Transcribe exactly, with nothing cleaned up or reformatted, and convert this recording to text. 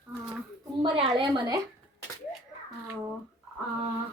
ತುಂಬಾ ಹಳೆಯ ಮನೆ. ಆ, ಆ,